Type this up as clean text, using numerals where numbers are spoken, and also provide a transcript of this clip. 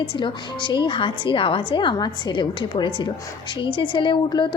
ছিল, সেই হাঁচির আওয়াজে আমার ছেলে উঠে পড়েছিল। সেই যে ছেলে উঠলো। তো।